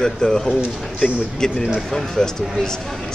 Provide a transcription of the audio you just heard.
The whole thing with getting it in the film festival was